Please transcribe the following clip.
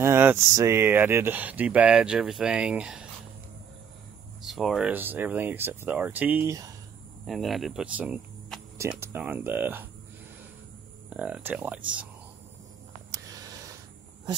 Let's see, I did debadge everything as far as everything except for the RT, and then I did put some tint on the tail lights. Let's